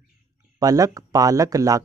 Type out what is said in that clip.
पलक पालक।